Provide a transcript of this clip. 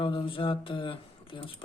Правда, взяти.